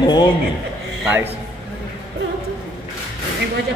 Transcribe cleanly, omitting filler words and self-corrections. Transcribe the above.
Nome. Faz. Pronto. Eu gosto de.